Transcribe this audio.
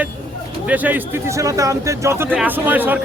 দেশে স্থিতিশীলতা আনতে যতটুকু সময় সরকার।